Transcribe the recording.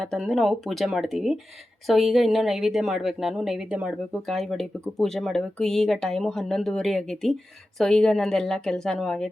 ತಂದು ನಾವು ಪೂಜೆ ಮಾಡ್ತೀವಿ. ಸೊ ಈಗ ಇನ್ನೂ ನೈವೇದ್ಯ ಮಾಡ್ಬೇಕು, ನಾನು ನೈವೇದ್ಯ ಮಾಡಬೇಕು, ಕಾಯಿ ಹೊಡಿಬೇಕು, ಪೂಜೆ ಮಾಡಬೇಕು. ಈಗ ಟೈಮು 11:30 ಆಗೈತಿ. ಸೊ ಈಗ ನಂದೆಲ್ಲ ಕೆಲಸನೂ ಆಗೈತಿ.